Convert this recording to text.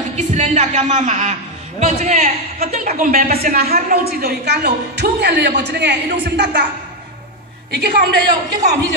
Ki surrender kia mama a. Bang ci nge, ka tun pa kum pen Pasian a har lo ci zo i kan lo. Thu ngen lo ya bang ci nge, i lungsim taktak. I kikhawm de yo, kikhawm hi